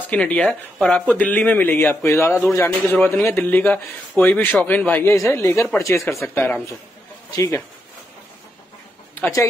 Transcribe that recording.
की नटिया है और आपको दिल्ली में मिलेगी, आपको ज्यादा दूर जाने की जरूरत नहीं है। दिल्ली का कोई भी शौकीन भाई है इसे लेकर परचेज कर सकता है आराम से, ठीक है। अच्छा।